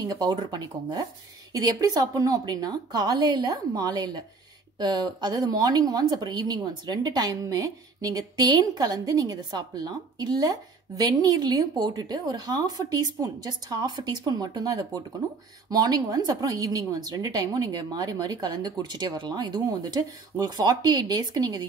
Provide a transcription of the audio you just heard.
நீங்கள் பவுடர் பண்ணிக்கோங்க. இது எப்படி சாப்பிட்ணும் அப்படின்னா காலையில் மாலையில், அதாவது மார்னிங் ஒன்ஸ் அப்புறம் ஈவினிங் ஒன்ஸ், ரெண்டு டைமுமே நீங்கள் தேன் கலந்து நீங்கள் இதை சாப்பிட்லாம். இல்லை வெந்நீர்லேயும் போட்டுட்டு ஒரு half teaspoon, just half teaspoon மட்டும்தான் இதை போட்டுக்கணும். மார்னிங் ஒன்ஸ் அப்புறம் ஈவினிங் ஒன்ஸ், ரெண்டு டைமும் நீங்கள் மாறி மாறி கலந்து குடிச்சிட்டே வரலாம். இதுவும் வந்துட்டு உங்களுக்கு 48 டேஸ்க்கு நீங்கள் இது